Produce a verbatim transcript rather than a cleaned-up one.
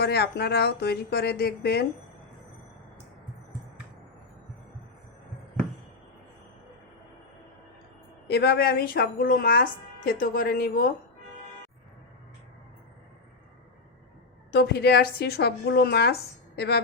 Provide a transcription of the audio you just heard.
করে আপনারাও তৈরি করে দেখবেন। এভাবে আমি সবগুলো মাছ থেতো করে নিব। তো ফিরে আসছি সবগুলো মাছ এভাবে।